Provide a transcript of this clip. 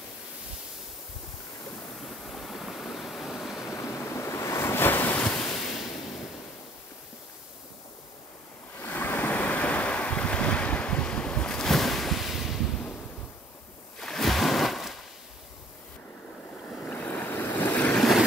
(no speech)